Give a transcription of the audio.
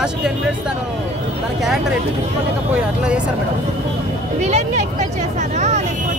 Last 10 minutes తన character ఎటు తిప్పుకోలేకపోయి అట్లా చేశారు మేడం. విలన్ గా ఎక్స్పెక్ట్ చేశారా లేకపోతే?